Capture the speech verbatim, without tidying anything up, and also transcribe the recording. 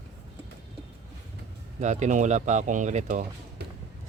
Dati nung wala pa akong ganito,